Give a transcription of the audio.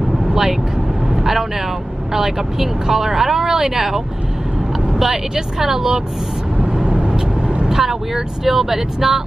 Like, I don't know, or like a pink color. I don't really know. But it just kind of looks kind of weird still, but it's not.